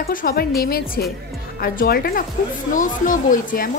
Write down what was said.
দেখো সবাই নেমেছে, আর জলটা না খুব স্লো স্লো বইছে, এমন।